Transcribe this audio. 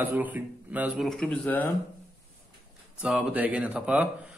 Məcburuq ki, bizə cavabı dəqiqə ilə tapaq.